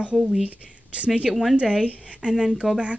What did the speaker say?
A whole week. Just make it one day and then go back.